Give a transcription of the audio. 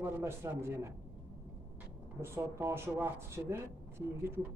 Aralashtiramiz yana. 1 soatdan oshiq vaqt ichida tagiga cho'kib.